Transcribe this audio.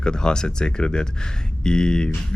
Гасить цей кредит. І